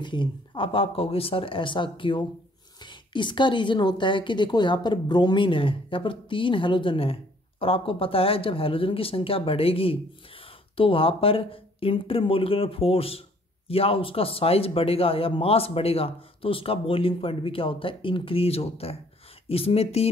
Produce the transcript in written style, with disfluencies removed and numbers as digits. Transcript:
अब आप कहोगे सर ऐसा क्यों? इसका रीजन होता है कि देखो यहाँ पर ब्रोमीन है, यहाँ पर 3 हेलोजन है, और आपको पता है जब हेलोजन की संख्या बढ़ेगी तो वहाँ पर इंटरमोलिकुलर फोर्स या उसका साइज बढ़ेगा या मास बढ़ेगा, तो उसका बॉइलिंग पॉइंट भी क्या होता है, इंक्रीज होता है। इसमें 3।